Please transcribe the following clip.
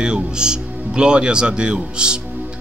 Deus, glórias a Deus.